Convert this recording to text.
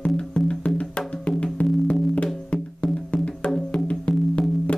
(no speech)